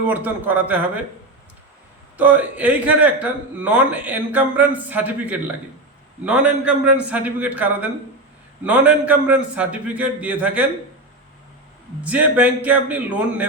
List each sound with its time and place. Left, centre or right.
0.0 s speech: centre
2.1 s a man's voice: centre
12.0 s a man's voice: centre